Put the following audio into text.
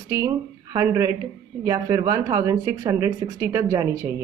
1600 या फिर 1660 तक जानी चाहिए।